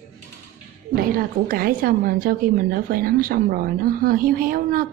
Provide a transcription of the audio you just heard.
Đây là củ cải sau khi mình đã phơi nắng xong rồi, nó hơi héo héo, nó.